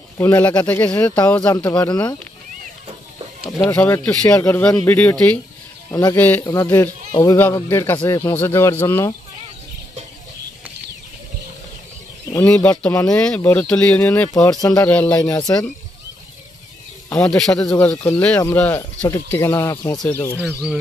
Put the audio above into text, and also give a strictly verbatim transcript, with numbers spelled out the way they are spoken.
কোন এলাকা থেকে এসেছে তাও জানতে পারে না। আপনারা সবাই একটু শেয়ার করবেন ভিডিওটি ওনাকে ওনাদের অভিভাবকদের কাছে পৌঁছে দেওয়ার জন্য। উনি বর্তমানে বড়ইতলী ইউনিয়নে পহরচান্দা রেল লাইনে আছেন। আমাদের সাথে যোগাযোগ করলে আমরা সঠিক ঠিকানা পৌঁছে দেবো।